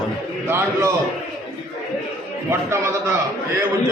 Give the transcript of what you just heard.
దాంట్లో మొట్టమొదట ఏ